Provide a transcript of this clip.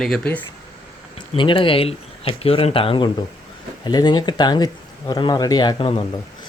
Guppies, നിങ്ങളുടെ കയ്യിൽ aquarium tank ഉണ്ടോ? അല്ലെങ്കിൽ നിങ്ങൾക്ക് ടാങ്ക് ഒരെണ്ണം റെഡി ആക്കണമെന്നുണ്ടോ?